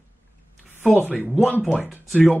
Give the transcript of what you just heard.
Fourthly, 1 point. So you've got